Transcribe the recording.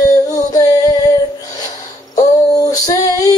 There? Oh, say.